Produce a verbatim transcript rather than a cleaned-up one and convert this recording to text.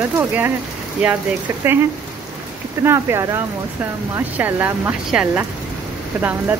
हो गया है, ये आप देख सकते हैं कितना प्यारा मौसम, माशाल्लाह माशाल्लाह। खुदावंदा।